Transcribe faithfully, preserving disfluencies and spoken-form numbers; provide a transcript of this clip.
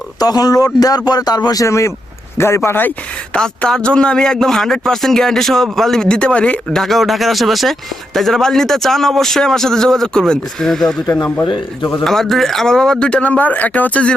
তখন লোড দেওয়ার পরে তারপর সে আমি গাড়ি পাঠাই। তার তার জন্য আমি একদম hundred percent guarantee সহ বালি দিতে পারি ঢাকা ও ঢাকার আশেপাশে। তাই যারা বালি নিতে চান অবশ্যই আমার সাথে যোগাযোগ করবেন। স্ক্রিনে দেওয়া দুইটা নাম্বারে যোগাযোগ। আমার দুই- আমার বাবার দুইটা নাম্বার, একটা হচ্ছে জিরো।